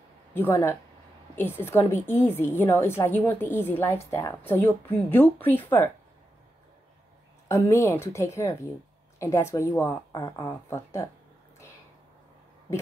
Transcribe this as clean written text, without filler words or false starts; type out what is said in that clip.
It's going to be easy. You know, it's like you want the easy lifestyle. So you prefer a man to take care of you. And that's where you are all fucked up.